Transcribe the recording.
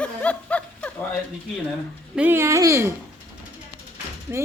ว่าไอ้นิกกี้อยู่ไหนนะ นี่ไง